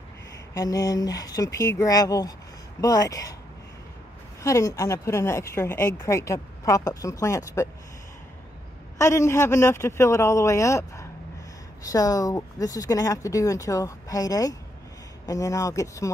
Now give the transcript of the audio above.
And then some pea gravel, but I didn't, and I put an extra egg crate to prop up some plants, but I didn't have enough to fill it all the way up. So this is going to have to do until payday, and then I'll get some more.